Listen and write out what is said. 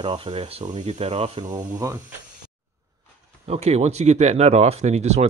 Off of there. So let me get that off and we'll move on. Okay, once you get that nut off, then you just want